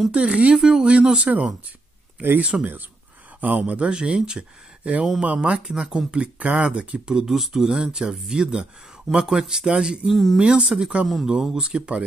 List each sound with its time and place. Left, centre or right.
0.1 s speech: right
2.5 s speech: centre
3.3 s speech: right
5.7 s speech: centre
6.1 s speech: right
7.2 s speech: centre
10.0 s speech: centre
10.4 s speech: centre